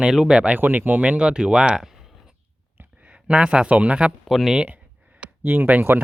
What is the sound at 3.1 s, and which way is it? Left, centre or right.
Speech, right.